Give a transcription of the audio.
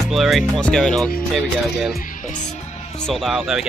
Blurry, what's going on? Here we go again. Let's sort that out. There we go.